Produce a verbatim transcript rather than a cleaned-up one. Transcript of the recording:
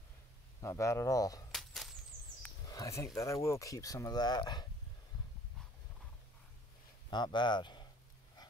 Not bad at all. I think that I will keep some of that. Not bad.